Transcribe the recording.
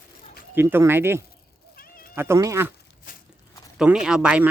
กินตรงไหนดี เอาตรงนี้อ่ะ ตรงนี้เอาใบไม้